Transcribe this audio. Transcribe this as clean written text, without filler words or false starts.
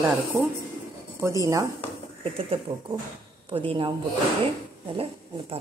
நல்லாயிருக்கும். புதினா பித்தத்தை போக்கும். புதினாவும் போட்டுருக்கு. அதில்.